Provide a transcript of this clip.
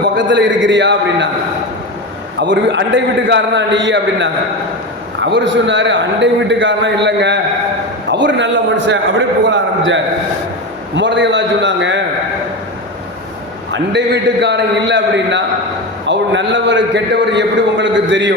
பக்கத்தில் இருக்கிறியா அப்படின்னாங்க. அவர் அண்டை வீட்டுக்காரனா நீ அப்படின்னாங்க. அவர் சொன்னார், அண்டை வீட்டுக்காரனா இல்லைங்க, அவர் நல்ல மனுஷன் அப்படி புகழ ஆரம்பிச்சார். உமர் ரலியல்லாஹு சொன்னாங்க, அண்டை வீட்டுக்காரன் இல்லை அப்படின்னா அவர் நல்லவர் கெட்டவர் எப்படி உங்களுக்கு தெரியும்?